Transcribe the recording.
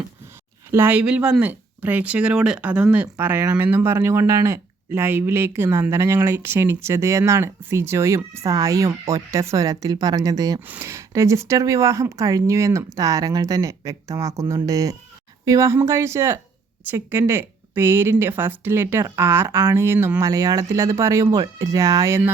ലൈവിൽ വന്ന് പ്രേക്ഷകരോട് അതൊന്ന് പറയണമെന്നും പറഞ്ഞുകൊണ്ടാണ് ലൈവിലേക്ക് നന്ദന ഞങ്ങളെ ക്ഷണിച്ചത് എന്നാണ് സിജോയും സായിയും ഒറ്റ സ്വരത്തിൽ പറഞ്ഞത്. രജിസ്റ്റർ വിവാഹം കഴിഞ്ഞുവെന്നും താരങ്ങൾ തന്നെ വ്യക്തമാക്കുന്നുണ്ട്. വിവാഹം കഴിച്ച ചെക്കന്റെ പേരിന്റെ first letter R ആണ് എന്നും മലയാളത്തിൽ അത് പറയുമ്പോൾ രാ എന്ന.